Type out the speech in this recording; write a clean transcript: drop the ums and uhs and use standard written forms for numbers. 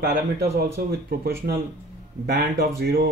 Parameters also with proportional band of 0.